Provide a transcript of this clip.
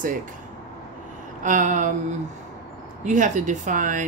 You have to define.